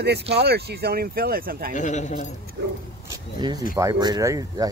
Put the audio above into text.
This collar, she's don't even feel it sometimes. Usually vibrated. I